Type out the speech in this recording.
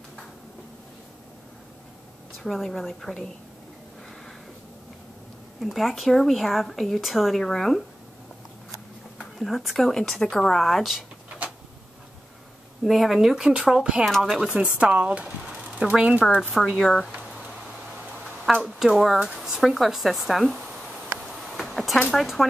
It's really, really pretty. And back here we have a utility room. And let's go into the garage. And they have a new control panel that was installed, the Rainbird, for your outdoor sprinkler system. A 10 by 20